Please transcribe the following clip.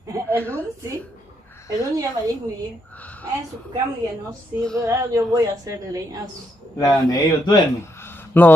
El lunes sí. El lunes ya me dijo mi hija, su cama ya no sirve, yo voy a hacer leñas. La donde ellos duermen. No.